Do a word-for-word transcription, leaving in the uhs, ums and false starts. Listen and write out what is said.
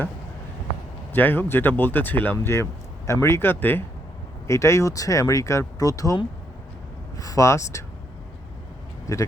যাই হোক, যেটা বলতেছিলাম যে আমেরিকাতে এটাই হচ্ছে আমেরিকার প্রথম ফার্স্ট, যেটা।